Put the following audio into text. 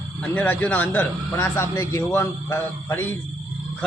અન્ય રાજ્યોના અંદર પણ આ સાપને ગેહવન ખડી.